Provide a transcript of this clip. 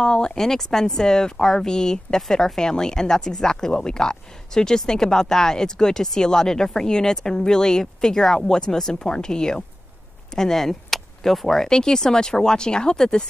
Inexpensive RV that fit our family, and that's exactly what we got. So just think about that. It's good to see a lot of different units and really figure out what's most important to you, and then go for it. Thank you so much for watching. I hope that this